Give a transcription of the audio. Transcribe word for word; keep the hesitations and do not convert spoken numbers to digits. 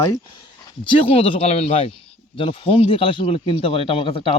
ভাই যে কোনো দর্শক আলামিন ভাই যেন ফোন দিয়ে কালেকশনগুলো কিনতে পারে, এটা আমার কাছে একটা।